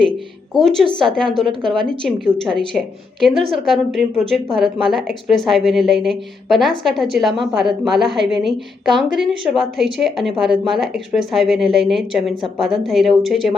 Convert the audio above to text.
કૂચ સાથે આંદોલન કરવાની ચીમકી ઉચ્ચારી છે. કેન્દ્ર સરકારનું dream project Bharatmala express હાઈવેને લઈને બનાસકાંઠા જિલ્લામાં ભારતમાલા હાઈવેની કામગીરીની શરૂઆત થઈ છે અને ભારતમાલા એક્સપ્રેસ હાઈવેને લઈને જમીન સંપાદન થઈ રહ્યું છે, જેમાં.